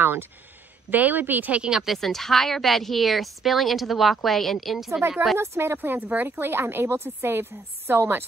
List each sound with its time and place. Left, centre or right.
0.0 s a woman's voice: right
1.6 s speech: centre
2.0 s speech: centre
5.4 s speech: right
5.9 s a woman's voice: right
6.2 s a woman's voice: right